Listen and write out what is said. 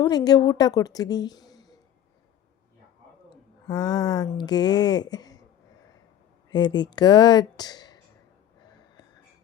ನಿಂಗೆ ಊಟ ಕೊಡ್ತೀನಿ. ಹಾಂ, ಹಂಗೆ. Very good.